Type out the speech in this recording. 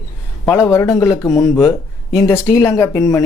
பல வருடங்களுக்கு முன்பு இந்த ஸ்ரீலங்கா பெண்மணி.